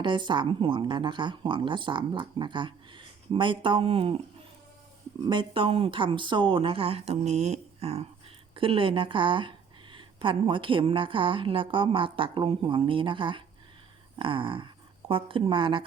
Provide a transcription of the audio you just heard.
ได้3ห่วงแล้วนะคะ ห่วงละ3หลักนะคะ ไม่ต้องทำโซ่นะคะ ตรงนี้ ขึ้นเลยนะคะ พันหัวเข็มนะคะ แล้วก็มาตักลงห่วงนี้นะคะ ควักขึ้นมานะคะ